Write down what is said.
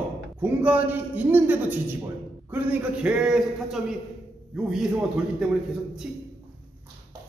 공간이 있는데도 뒤집어요. 그러니까 계속 타점이 요 위에서만 돌기 때문에 계속 틱.